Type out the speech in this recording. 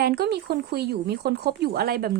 นก็มีคนคุยอยู่มีคนคบอยู่อะไรแบบ